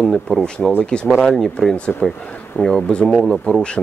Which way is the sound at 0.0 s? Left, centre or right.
Centre.